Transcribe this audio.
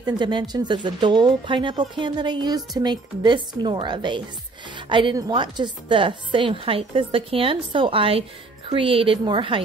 And dimensions as the Dole pineapple can that I used to make this Nora vase. I didn't want just the same height as the can, so I created more height.